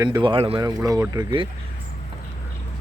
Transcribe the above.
ரெண்டு வாழை மரம் குளம் போட்டிருக்கு.